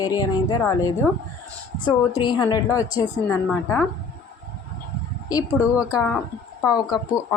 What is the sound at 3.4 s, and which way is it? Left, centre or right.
Speech, centre.